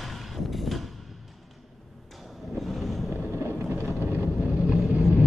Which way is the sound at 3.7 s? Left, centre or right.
Right.